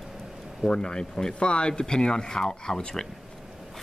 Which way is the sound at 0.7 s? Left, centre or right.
Left.